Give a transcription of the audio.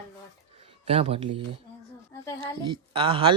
ક્યાં ફાટલી છે? આ હાલ.